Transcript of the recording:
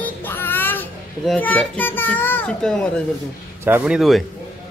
Chica मारा फिर तू। चाय पीनी तू?